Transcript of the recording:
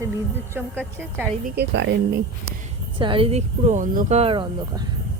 বিদ্যুৎ চমকাচ্ছে, চারিদিকে কারেন্ট নেই, চারিদিক পুরো অন্ধকার অন্ধকার।